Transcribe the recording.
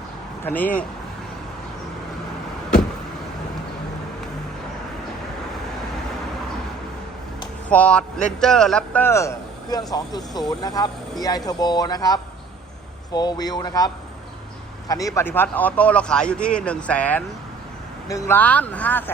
คันนี้ Ford Ranger Raptor เครื่อง 2.0 นะครับ DI Turbo นะครับ 4 Wheel นะครับ คันนี้ปฏิพัฒน์ออโต้เราขายอยู่ที่ 1 1 1 5